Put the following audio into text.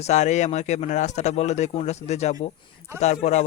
স্যারই আমাকে মানে রাস্তাটা বলে দেয় কোন রাস্তা দিয়ে যাবো। তো তারপর আবার।